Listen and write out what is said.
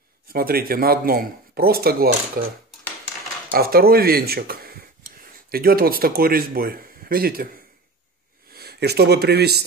Смотрите, на одном просто гладкая, а второй венчик идет вот с такой резьбой. Видите? И чтобы привести